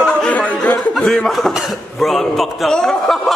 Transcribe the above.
Are you good? Dima. Bro, I'm fucked up.